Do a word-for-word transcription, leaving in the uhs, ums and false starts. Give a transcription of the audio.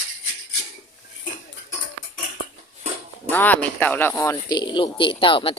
น้อมีเต่าละอ่อนจิลูกจิเต่ามา